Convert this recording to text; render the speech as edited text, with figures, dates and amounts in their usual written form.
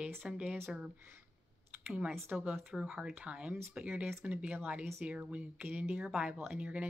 Some days are, you might still go through hard times, but your day is going to be a lot easier when you get into your Bible and you're going to